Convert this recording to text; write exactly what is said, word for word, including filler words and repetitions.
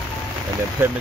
And then permit.